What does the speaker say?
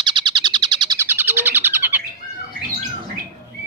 (no speech)